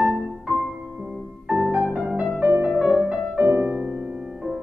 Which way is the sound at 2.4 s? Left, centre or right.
Right.